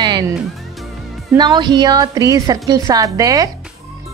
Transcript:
Now here three circles are there.